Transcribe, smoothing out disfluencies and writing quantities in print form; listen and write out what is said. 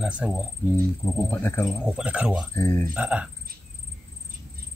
Tunasarwa. Ko faɗakarwa. Ko faɗakarwa. A'a.